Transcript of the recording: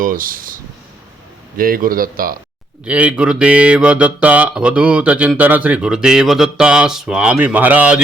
జై గురుదత్త. జై గురుదేవ దత్త. అవధూత చింతన శ్రీ గురుదేవ దత్త స్వామి మహారాజ్.